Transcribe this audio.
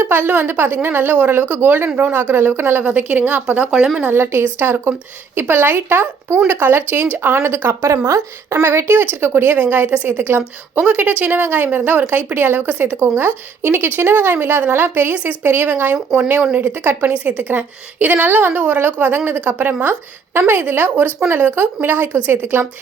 பல்லு வந்து பார்த்திங்கன்னா நல்லா ஓரளவுக்கு கோல்டன் ப்ரௌன் ஆகுற அளவுக்கு நல்லா வதக்கிடுங்க. அப்போ தான் குழம்பு நல்லா டேஸ்ட்டாக இருக்கும். இப்போ லைட்டாக பூண்டு கலர் சேஞ்ச் ஆனதுக்கு அப்புறமா நம்ம வெட்டி வச்சிருக்கக்கூடிய வெங்காயத்தை சேர்த்துக்கலாம். உங்ககிட்ட சின்ன வெங்காயம் இருந்தால் ஒரு கைப்பிடி அளவுக்கு சேர்த்துக்கோங்க. இன்றைக்கி சின்ன வெங்காயம் இல்லாதனால பெரிய சைஸ் பெரிய வெங்காயம் ஒன்றே ஒன்று எடுத்து கட் பண்ணி சேர்த்துக்கிறேன். இது நல்லா வந்து ஓரளவுக்கு வதங்கினதுக்கு அப்புறமா நம்ம இதில் ஒரு ஸ்பூன் அளவுக்கு மிளகாய்த்தூள் சேர்த்துக்கலாம்.